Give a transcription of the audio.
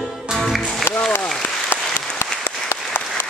Браво!